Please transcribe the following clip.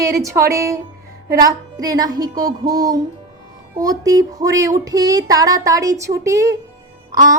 ঝড়ে রাত্রে নাহিক ঘুম, অতি ভোরে উঠি তাড়াতাড়ি ছুটি।